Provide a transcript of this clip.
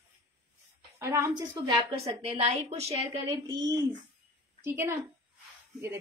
आराम से इसको ग्रैब कर सकते हैं। लाइव को शेयर करें प्लीज, ठीक है ना। ये।